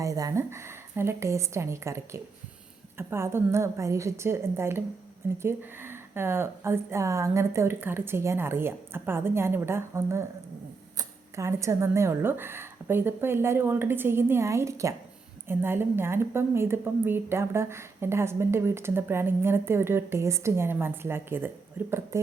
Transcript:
ഇതാണ് നല്ല ടേസ്റ്റാണ് ഈ കറിക്ക്. അപ്പോൾ അതൊന്ന് പരീക്ഷിച്ച് എന്തായാലും എനിക്ക് അത് അങ്ങനത്തെ ഒരു കറി ചെയ്യാൻ അറിയാം. അപ്പോൾ അത് ഞാനിവിടെ ഒന്ന് കാണിച്ചു തന്നേ ഉള്ളൂ. അപ്പോൾ ഇതിപ്പോൾ എല്ലാവരും ഓൾറെഡി ചെയ്യുന്നതായിരിക്കാം. എന്നാലും ഞാനിപ്പം ഇതിപ്പം അവിടെ എന്റെ ഹസ്ബൻഡിന്റെ വീട്ടിൽ ചെന്നപ്പോഴാണ് ഇങ്ങനത്തെ ഒരു ടേസ്റ്റ് ഞാൻ മനസ്സിലാക്കിയത്. ഒരു പ്രത്യേക.